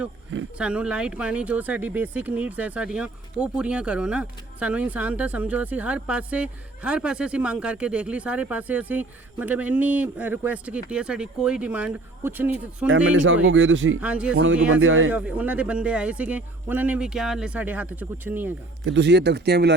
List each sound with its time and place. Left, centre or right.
0.6 s speech: centre
13.1 s speech: right
14.0 s speech: centre
14.3 s speech: right
15.1 s speech: centre
18.9 s speech: right